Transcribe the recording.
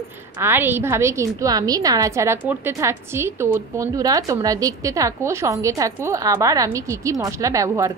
আর এইভাবে কিন্তু আমি নাড়াচাড়া করতে থাকছি। তো বন্ধুরা, তোমরা দেখতে থাকো, সঙ্গে থাকো, আবার আমি কি কি মশলা ব্যবহার।